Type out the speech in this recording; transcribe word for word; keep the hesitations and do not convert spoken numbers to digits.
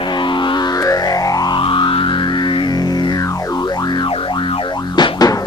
(no speech)